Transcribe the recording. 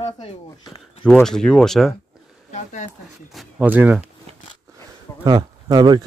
Rosa yuvosh. Yuvoshligi yuvosh, ha. Kaltasi tashlaydi. Ozgina. Ha, bir.